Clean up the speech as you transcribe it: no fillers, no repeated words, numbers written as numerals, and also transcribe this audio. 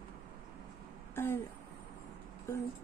Alors,